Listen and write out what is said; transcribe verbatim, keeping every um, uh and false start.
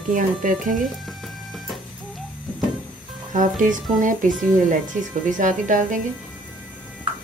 यहाँ पे रखेंगे। हाफ टी स्पून है पिसी हुई इलायची, इसको भी साथ ही डाल देंगे।